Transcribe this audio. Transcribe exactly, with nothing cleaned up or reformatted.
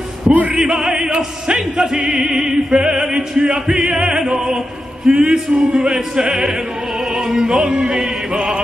Pur rimai sentasi felice a pieno, chi su quel seno non viva.